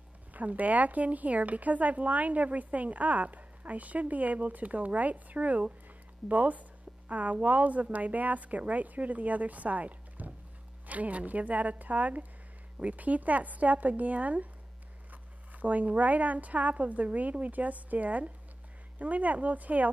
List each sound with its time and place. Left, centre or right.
0.3 s speech: right
15.5 s speech: right